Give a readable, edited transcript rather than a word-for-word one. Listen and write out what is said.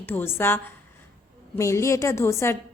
Dosa, mainly এটা ধোসার।